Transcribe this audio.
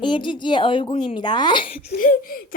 예지지의 얼공입니다.